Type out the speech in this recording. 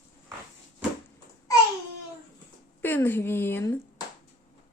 Пінгвін.